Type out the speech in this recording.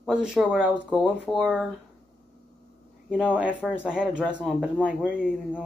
Wasn't sure what I was going for. You know, at first I had a dress on, but I'm like, where are you even going?